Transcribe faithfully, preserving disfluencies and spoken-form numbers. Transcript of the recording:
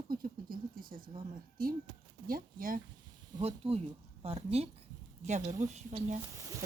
Хочу поділитися з вами тим, як я готую парник для вирощування.